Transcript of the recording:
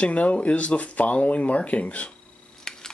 Though is the following markings.